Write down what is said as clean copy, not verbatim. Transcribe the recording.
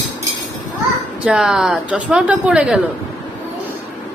যা, চশমাটা পড়ে গেল।